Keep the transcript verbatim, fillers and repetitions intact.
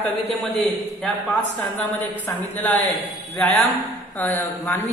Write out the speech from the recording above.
कवितेमध्ये या पाच स्टांजामध्ये सांगितलेलं आहे, व्यायाम मानवी.